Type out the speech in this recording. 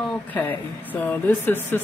Okay, so this is